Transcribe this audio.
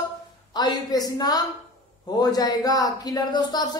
IUPAC नाम हो जाएगा। क्लियर दोस्तों आप।